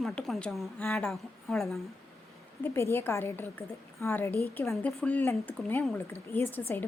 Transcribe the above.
மட்டும் கொஞ்சம் ஆட் ஆகும், அவ்வளோதாங்க. இது பெரிய காரிடர் இருக்குது. 6 அடிக்கு வந்து ஃபுல் லென்த்துக்குமே உங்களுக்கு இருக்குது. East side.